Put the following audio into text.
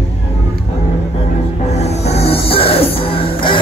(no speech)